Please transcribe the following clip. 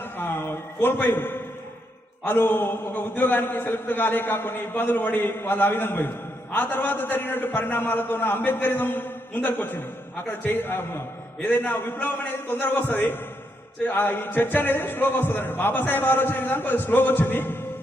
కోల్పోయారు. వాళ్ళు ఒక ఉద్యోగానికి సెలెక్ట్ కాలేక కొన్ని ఇబ్బందులు పడి వాళ్ళు ఆ విధంగా పోయారు. ఆ తర్వాత జరిగినట్టు పరిణామాలతో అంబేద్కరిజం ముందరకు వచ్చింది. అక్కడ ఏదైనా విప్లవం అనేది తొందరగా వస్తుంది, ఈ చర్చ అనేది స్లోగా వస్తుంది అన్నట్టు. బాబాసాహెబ్ ఆలోచన విధానం కొంచెం స్లోగా వచ్చింది.